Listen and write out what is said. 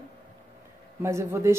Mas eu vou deixar.